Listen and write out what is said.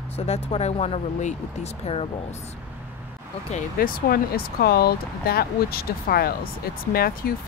So that's what I want to relate with these parables. Okay, this one is called That Which Defiles. It's Matthew